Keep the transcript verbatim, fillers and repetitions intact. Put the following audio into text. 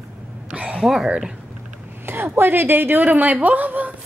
Hard. What did they do to my baba?